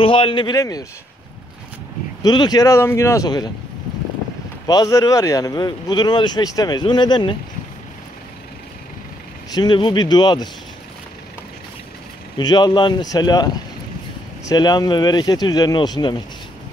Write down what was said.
Ruh halini bilemiyoruz. Durduk yere adamı günaha sokacaksın. Bazıları var yani bu duruma düşmek istemeyiz. Bu neden ne? Şimdi bu bir duadır. Yüce Allah'ın selam ve bereketi üzerine olsun demektir.